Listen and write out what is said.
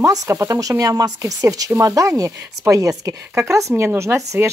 Маска, потому что у меня маски все в чемодане с поездки. Как раз мне нужна свежая.